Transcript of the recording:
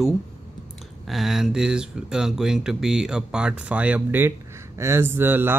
And this is going to be a part 5 update. As the